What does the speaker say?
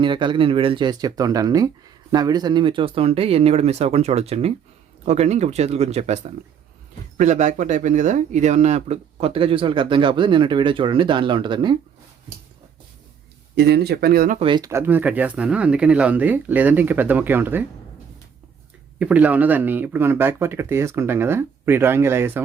అన్ని రకాలుగా నేను వీడియోలు చేసి చెప్తూ ఉంటానండి. నా వీడియోస్ అన్నీ మీరు చూస్తూ ఉంటే ఇవన్నీ కూడా మిస్ అవ్వకుండా చూడొచ్చండి. ఓకే అండి, ఇంక ఇప్పుడు చేతుల గురించి చెప్పేస్తాను. ఇప్పుడు ఇలా బ్యాక్ పార్ట్ అయిపోయింది కదా, ఇది ఏమన్నా ఇప్పుడు కొత్తగా చూసే వాళ్ళకి అర్థం కాకపోతే నేను వీడియో చూడండి, దానిలో ఉంటుందండి. ఇది నేను చెప్పాను కదా, ఒక వేస్ట్ క్లాత్ మీద కట్ చేస్తున్నాను, అందుకని ఇలా ఉంది, లేదంటే ఇంకా పెద్ద ముఖ్యం ఉంటుంది. ఇప్పుడు ఇలా ఉన్నదాన్ని ఇప్పుడు మనం బ్యాక్ పార్ట్ ఇక్కడ తీసేసుకుంటాం కదా. ఇప్పుడు ఈ డ్రాయింగ్ ఎలా వేసాము.